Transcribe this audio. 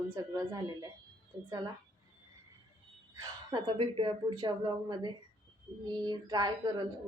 सगळं झालेलं आहे. तर चला, आता भेटूया पुढच्या ब्लॉगमध्ये. मी ट्राय करल.